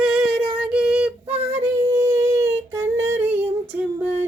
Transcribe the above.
രാഗിപ്പാറി കണ്ണെറിയും.